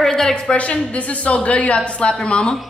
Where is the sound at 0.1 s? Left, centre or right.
Centre.